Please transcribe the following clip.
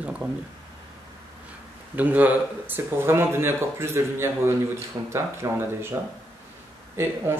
C'est encore mieux. Donc c'est pour vraiment donner encore plus de lumière au niveau du fond de teint, qu'il en a déjà. Et on